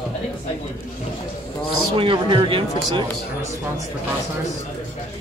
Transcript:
Swing over here again for 6. In response to the cross ice.